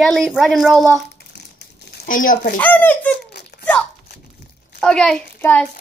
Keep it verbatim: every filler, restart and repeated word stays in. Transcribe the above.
Jelly, Roggenrola. And you're pretty. And it's a duck. Okay, guys.